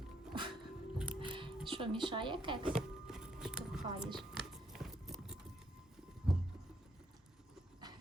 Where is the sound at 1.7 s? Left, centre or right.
Centre.